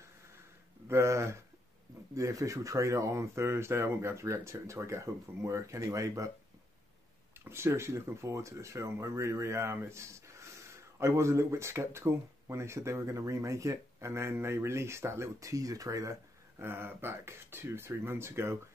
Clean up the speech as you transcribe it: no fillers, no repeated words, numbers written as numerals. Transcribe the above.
The official trailer on Thursday. I won't be able to react to it until I get home from work anyway, but I'm seriously looking forward to this film. I really, really am. I was a little bit sceptical when they said they were going to remake it, and then they released that little teaser trailer back 2-3 months ago.